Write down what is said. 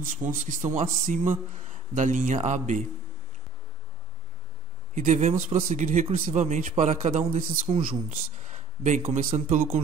Dos pontos que estão acima da linha AB. E devemos prosseguir recursivamente para cada um desses conjuntos. Bem, começando pelo conjunto.